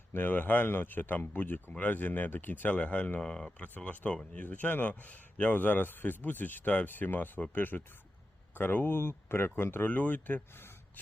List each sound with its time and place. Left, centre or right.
0.1 s a man's voice: left
3.2 s speech: centre
3.6 s speech: left
4.1 s speech: centre
4.4 s a man's voice: left
11.0 s gasp: left